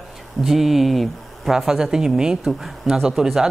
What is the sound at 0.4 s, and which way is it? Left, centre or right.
Speech, centre.